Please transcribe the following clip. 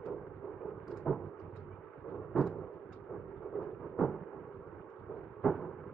(no speech)